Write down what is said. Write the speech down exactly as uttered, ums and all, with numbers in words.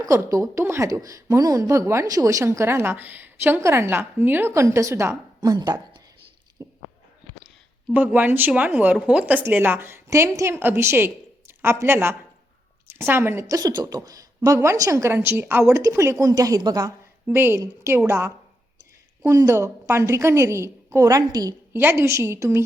करतो तो महादेव. म्हणून भगवान शिवशंकराला शंकरांना निळकंठसुद्धा म्हणतात. भगवान शिवांवर होत असलेला थेंब थेंब अभिषेक आपल्याला सामान्यतः सुचवतो. भगवान शंकरांची आवडती फुले कोणती आहेत बघा. बेल, केवडा, कुंद, पांढरी कन्हेरी, कोरांटी. या दिवशी तुम्ही.